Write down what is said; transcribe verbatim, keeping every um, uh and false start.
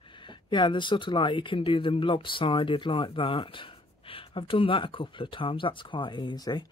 Yeah, they're sort of like, you can do them lopsided like that. I've done that a couple of times, that's quite easy.